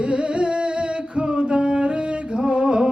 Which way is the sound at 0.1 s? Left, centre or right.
Right.